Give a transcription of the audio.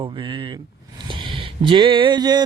যে যে।